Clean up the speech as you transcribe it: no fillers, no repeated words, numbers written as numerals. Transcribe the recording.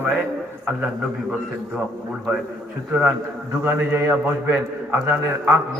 আল্লাহ নবী বলছেন দোয়া কবুল হয়। সুতরাং দোকানে যাইয়া বসবেন, আজানের আগ।